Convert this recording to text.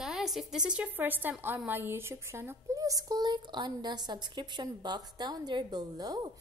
Guys, if this is your first time on my YouTube channel, please click on the subscription box down there below.